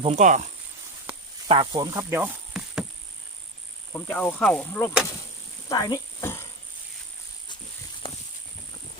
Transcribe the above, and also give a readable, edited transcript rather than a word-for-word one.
ผมก็ ตากฝนครับเดี๋ยว ผมจะเอาเข้าร่ม ใต้นี้